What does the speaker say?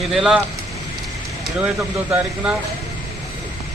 ఈ నెల 29వ తారీఖున.